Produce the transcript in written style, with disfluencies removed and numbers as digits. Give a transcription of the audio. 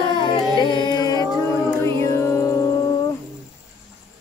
Birthday to you.